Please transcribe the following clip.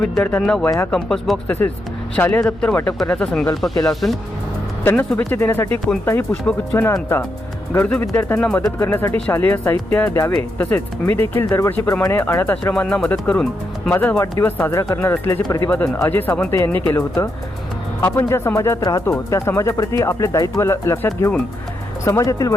विद्यार्थ्यांना वह्या, compass box तसेच शालेय दप्तर वाटप करण्याचा संकल्प केला असून त्यांना शुभेच्छा देण्यासाठी कोणताही पुष्पगुच्छ न आणता गरजू विद्यार्थ्यांना मदत करण्यासाठी शालेय साहित्य द्यावे, तसेच मी देखील दरवर्षीप्रमाणे अनाथ आश्रमांना मदत करून माझा वाढदिवस साजरा करणार असल्याचे प्रतिपादन अजय सावंत यांनी केलं होतं. आपण ज्या समाजात राहतो त्या समाजाप्रती आपले दायित्व लक्षात घेऊन समाजातील.